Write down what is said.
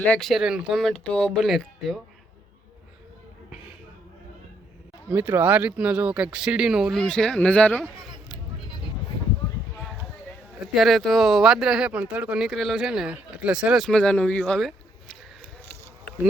Like, share and comment તો બને જ તે હો. મિત્રો, આ રીતનો જો કંઈક સીડીનો ઓલું છે નજારો. અત્યારે તો વાદળા છે, પણ તડકો નીકળેલો છે ને, એટલે સરસ મજાનો વ્યૂ આવે.